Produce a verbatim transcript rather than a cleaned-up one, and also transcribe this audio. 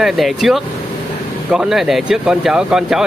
Để trước con này, để trước con cháu, con cháu.